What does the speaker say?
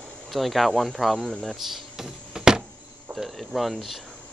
It's only got one problem, and that's that it runs.